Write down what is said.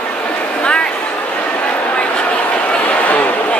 March 18.